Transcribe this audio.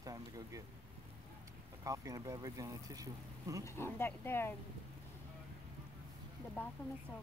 Time to go get a coffee and a beverage and a tissue. There, the bathroom is so